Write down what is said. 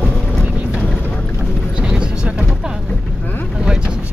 Acho que a gente vai capotar, né? Hã? À noite a gente.